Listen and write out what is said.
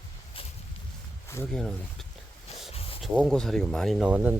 여기는 좋은 고사리가 많이 나왔는데.